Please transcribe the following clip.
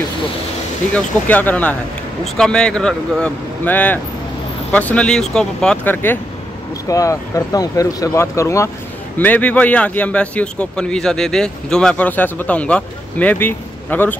उसको, ठीक है। उसको क्या करना है उसका मैं पर्सनली उसको बात करके उसका करता हूँ, फिर उससे बात करूँगा। मैं भी भाई यहाँ की एम्बेसी उसको ओपन वीज़ा दे दे, जो मैं प्रोसेस बताऊँगा। मैं भी अगर उस।